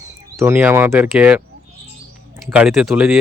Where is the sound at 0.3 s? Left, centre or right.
Centre.